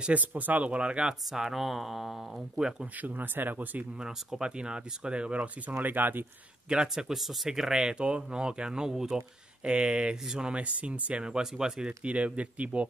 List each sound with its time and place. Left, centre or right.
0.1 s speech: right
1.0 s speech: centre
3.0 s speech: right
4.4 s speech: right
5.8 s speech: right
6.7 s speech: right
7.1 s speech: centre
9.7 s speech: right
10.2 s speech: centre
10.5 s speech: right
11.3 s speech: centre
12.0 s speech: right